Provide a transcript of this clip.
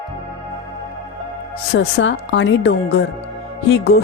ससा आणि डोंगर ही गोष्ट.